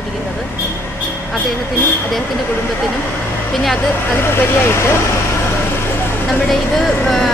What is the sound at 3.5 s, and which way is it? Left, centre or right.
Speech, centre.